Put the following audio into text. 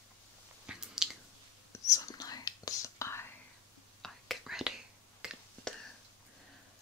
Some nights I get ready, get the